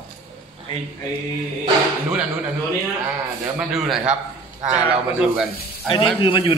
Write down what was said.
ไอ อันนู้นอันนู้นอันนู้น ตัวนี้นะ เดี๋ยวมาดูหน่อยครับเรามาดูกัน ไอ้นี่คือมันอยู่